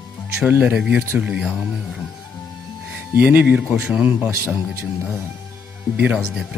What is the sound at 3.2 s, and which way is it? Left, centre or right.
A man's voice, right.